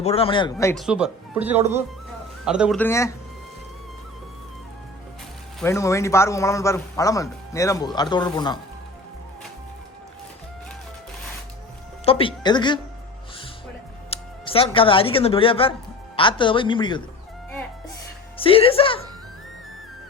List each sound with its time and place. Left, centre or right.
0.0 s a man's voice: left
0.9 s speech: centre
5.5 s a man's voice: centre
12.0 s a man's voice: centre
14.1 s a man's voice: centre
18.3 s a woman's voice: centre